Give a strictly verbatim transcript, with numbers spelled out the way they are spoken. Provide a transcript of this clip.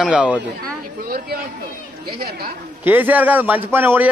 కావద్దు. కేసీఆర్ కాదు, మంచి పని.